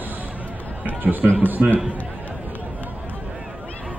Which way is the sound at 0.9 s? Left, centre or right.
Right.